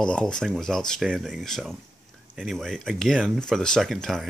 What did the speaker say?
The whole thing was outstanding. So anyway, again, for the second time.